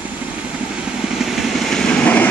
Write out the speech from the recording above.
(no speech)